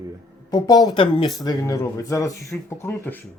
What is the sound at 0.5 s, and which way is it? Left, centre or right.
Speech, centre.